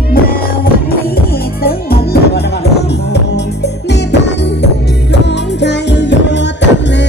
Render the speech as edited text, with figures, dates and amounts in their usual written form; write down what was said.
มาวันนี้ตึงบ่ลัก แม่พันธุ์ น้องชัยโยตังหน้